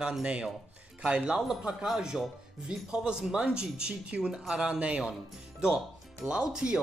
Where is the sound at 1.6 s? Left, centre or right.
Centre.